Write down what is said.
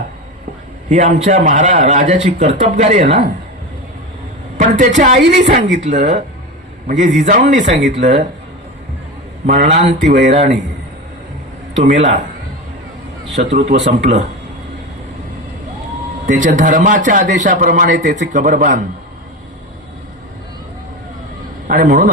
ही आमच्या राजाची कर्तबगारी आहे ना. पण त्याच्या आईने सांगितलं, म्हणजे जिजाऊंनी सांगितलं, मरणांती वैराणी, तो मेला, शत्रुत्व संपलं. त्याच्या धर्माच्या आदेशाप्रमाणे त्याचे कबर बांध. आणि म्हणून.